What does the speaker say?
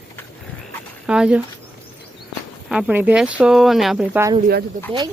હા, જો આપણી ભેંસો અને આપણી પારુડી આજે તો ભેગી.